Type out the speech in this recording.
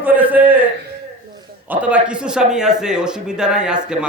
করেছে, অথবা কিছু স্বামী আছে অসুবিধা নাই, আজকে।